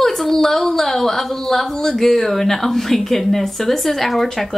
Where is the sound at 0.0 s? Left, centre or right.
Centre.